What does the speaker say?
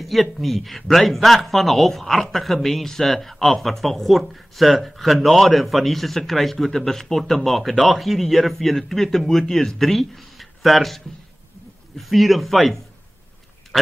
Eet nie. Bly weg van halfhartige mense af wat van God se genade en van Jesus se kruisdood 'n bespotting maak. En daar gee die Here vir julle 2 Timoteus 3 vers 4 en 5.